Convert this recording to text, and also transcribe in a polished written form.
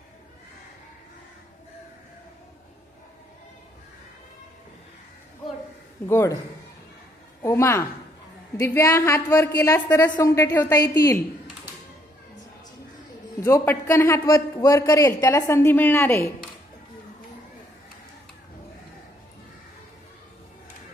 गोड. ओमा. दिव्या, हात वर केलास तरच सोंगट्या ठेवता येतील. जो पटकन हात वर करेल त्याला संधी मिळणार आहे.